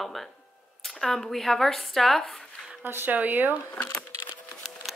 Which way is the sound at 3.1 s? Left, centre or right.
Right.